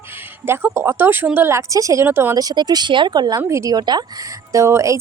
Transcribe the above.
দেখো কত সুন্দর লাগছে, সেজন্য তোমাদের সাথে একটু শেয়ার করলাম ভিডিওটা। তো এই।